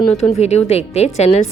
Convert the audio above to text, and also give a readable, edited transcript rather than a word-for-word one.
নতুন ভিডিও দেখতে চ্যানেল।